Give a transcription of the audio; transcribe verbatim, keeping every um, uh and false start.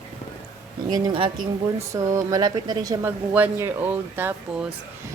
Yan yung aking bunso. Malapit na rin siya mag one year old. Tapos,